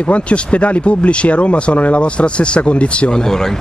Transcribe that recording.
Quanti ospedali pubblici a Roma sono nella vostra stessa condizione? Allora, in